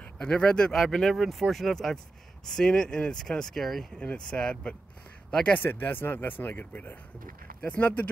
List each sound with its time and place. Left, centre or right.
0.0 s speech: centre
0.8 s speech: centre
4.0 s speech: centre
5.6 s speech: left